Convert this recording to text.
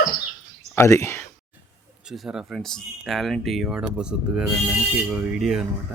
అది చూసారా friends, talent ఎవడబ్బా సొత్తు కాదనడానికి వీడియో అనమాట.